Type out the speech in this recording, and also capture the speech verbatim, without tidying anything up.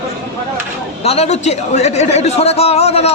দাদা, একটু চে- একটু- একটু- একটু সরে খাওয়া দাদা।